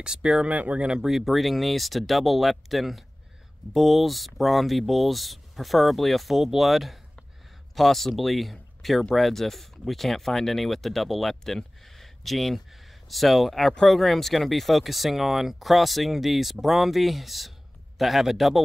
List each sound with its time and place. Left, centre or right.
0.0 s speech: centre
0.5 s speech: right
1.0 s speech: centre